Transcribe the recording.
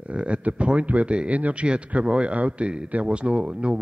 At the point where the energy had come out, there was no